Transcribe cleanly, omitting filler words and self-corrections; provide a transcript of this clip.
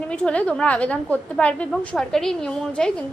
Limit হলে তোমরা আবেদন করতে পারবে এবং সরকারি নিয়ম অনুযায়ী কিন্তু।